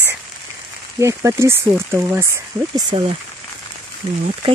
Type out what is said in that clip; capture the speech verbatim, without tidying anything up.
Я их по три сорта у вас выписала. Вот.